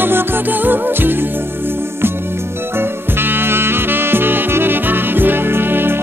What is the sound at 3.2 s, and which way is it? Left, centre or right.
Music, right.